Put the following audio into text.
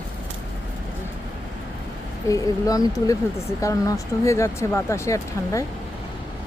এগুলো আমি তুলে ফেলতেছি, কারণ নষ্ট হয়ে যাচ্ছে বাতাসে আর ঠান্ডায়।